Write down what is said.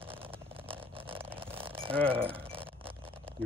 Ugh.